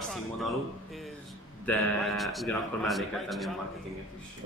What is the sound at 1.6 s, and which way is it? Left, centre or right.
A man's voice, centre.